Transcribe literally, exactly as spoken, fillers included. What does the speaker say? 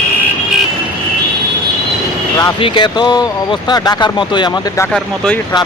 Traffic এত অবস্থা ঢাকার মতোই, আমাদের ঢাকার মতোই ট্রাফিক।